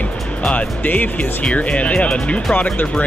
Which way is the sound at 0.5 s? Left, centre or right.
Left.